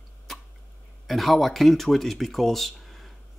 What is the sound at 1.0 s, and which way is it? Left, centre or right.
Speech, centre.